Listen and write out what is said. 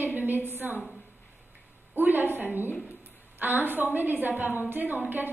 Le médecin ou la famille à informer les apparentés dans le cas.